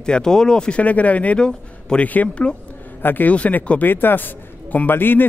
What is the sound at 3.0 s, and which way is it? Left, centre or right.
Speech, left.